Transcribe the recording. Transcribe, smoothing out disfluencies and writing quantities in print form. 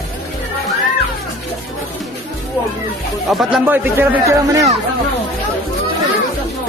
O, Patlang boy, picture, picture mo na yun.